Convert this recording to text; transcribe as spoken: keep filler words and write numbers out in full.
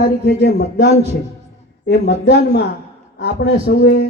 તારીખે જે મતદાન છે એ મતદાનમાં આપણે સૌએ.